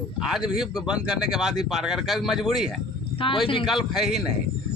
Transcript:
आज भी बंद करने के बाद ही पार कर का मजबूरी है, कोई विकल्प है ही नहीं।